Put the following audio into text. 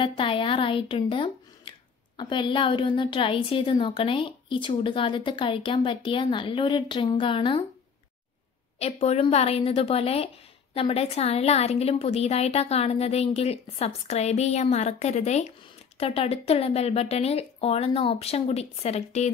തയ്യാറായിട്ടുണ്ട്. അപ്പോൾ എല്ലാവരും ഒന്ന് ട്രൈ ചെയ്ത് നോക്കണേ. ഈ ചൂടുകാലത്ത് കഴിക്കാൻ പറ്റിയ നല്ലൊരു ഡ്രിങ്കാണ്. എപ്പോഴും പറയുന്നത് പോലെ നമ്മുടെ ചാനൽ ആരെങ്കിലും പുതിയതായിട്ടാണ് കാണുന്നതെങ്കിൽ സബ്സ്ക്രൈബ് ചെയ്യാൻ മറക്കരുതേ. തൊട്ടടുത്തുള്ള ബെൽ ബട്ടണിൽ ഓൾ എന്ന ഓപ്ഷൻ കൂടി സെലക്ട് ചെയ്ത്.